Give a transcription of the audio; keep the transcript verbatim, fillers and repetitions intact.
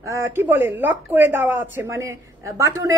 কি বলে লক করে দেওয়া আছে, মানে বাটনের।